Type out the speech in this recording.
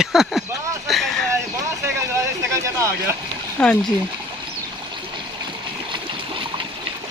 बड़ा साइकिल चलाया, बड़ा साइकिल चलाया, साइकिल चला आ गया। हाँ जी।